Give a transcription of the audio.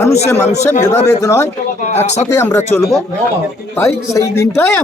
মানুষে মানুষে ভেদাভেদ নয়, একসাথে আমরা চলবো। তাই সেই দিনটাই।